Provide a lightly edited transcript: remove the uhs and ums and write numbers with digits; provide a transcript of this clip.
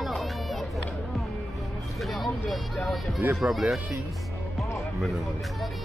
Yeah, probably a cheese. I don't know.